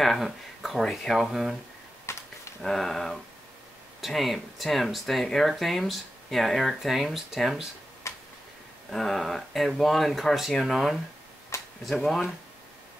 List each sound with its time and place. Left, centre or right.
0.0 s speech: centre
2.1 s a sound: left
2.6 s speech: centre
8.0 s tick-tock: left
8.9 s speech: centre